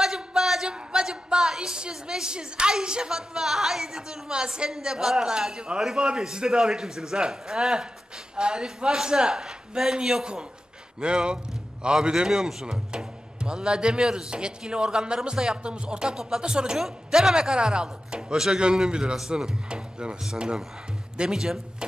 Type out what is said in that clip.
Cıbba cıbba cıbba, 300 500 Ayşe Fatma, haydi durma sen de patla. Arif abi siz de davetli misiniz ha? Arif varsa ben yokum. Ne o? Abi demiyor musun artık? Vallahi demiyoruz. Yetkili organlarımızla yaptığımız ortak toplantı sonucu dememe kararı aldık. Paşa gönlün bilir aslanım. Demezsen deme. Demeyeceğim.